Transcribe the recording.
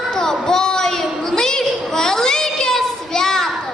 Тобою в них велике свято.